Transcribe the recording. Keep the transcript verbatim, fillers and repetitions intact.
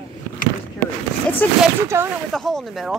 Just curious. It's a, it's a donut with a hole in the middle.